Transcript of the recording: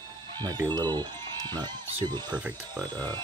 Might be a little not super perfect, but